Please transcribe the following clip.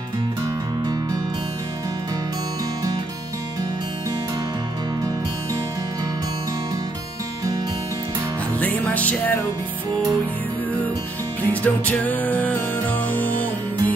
I lay my shadow before you, please don't turn on me.